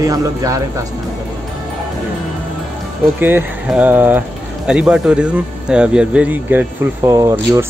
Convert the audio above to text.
हम लोग जा रहे हैं ताशकंद के लिए। Okay, Ariba Tourism, we are very grateful for your